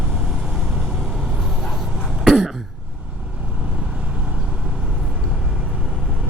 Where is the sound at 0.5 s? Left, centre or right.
Centre.